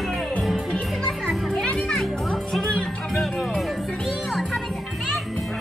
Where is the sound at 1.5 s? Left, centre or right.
Centre.